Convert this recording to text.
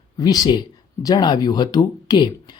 વિશે જણાવ્યું હતું કે.